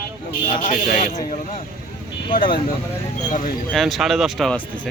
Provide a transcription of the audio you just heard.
হাট শেষ হয়ে গেছে। কয়টা বাজলো? এখন 10:30 বাজতেছে।